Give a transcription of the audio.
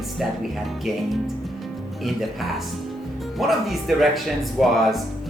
That we had gained in the past. One of these directions was